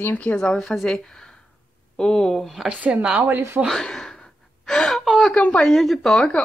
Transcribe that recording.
Que resolve fazer o arsenal ali fora. Ou a campainha que toca,